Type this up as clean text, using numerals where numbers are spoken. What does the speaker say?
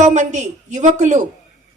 మంది యువకులు.